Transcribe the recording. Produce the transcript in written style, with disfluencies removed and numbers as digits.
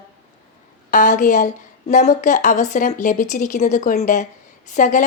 ആകയാൽ നമുക്ക് അവസരം ലഭിച്ചിരിക്കുന്നതുകൊണ്ട് സകല.